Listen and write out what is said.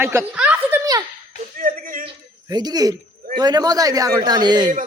এইদিকে তো এনে মজা আইবি আগল টানে।